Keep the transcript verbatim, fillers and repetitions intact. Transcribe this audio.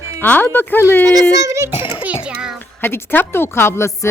Al bakalım. Ben de sana bir kitap okuyacağım. Hadi kitap da oku ablası.